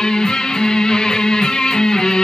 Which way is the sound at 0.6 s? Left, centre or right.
Left.